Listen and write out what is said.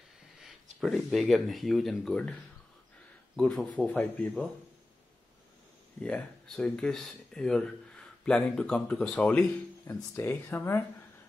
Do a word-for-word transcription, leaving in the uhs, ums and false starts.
It's pretty big and huge and good. Good for four five people. Yeah, so in case you're planning to come to Kasauli and stay somewhere,